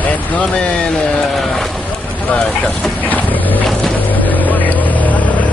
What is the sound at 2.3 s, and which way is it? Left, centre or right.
Speech, left.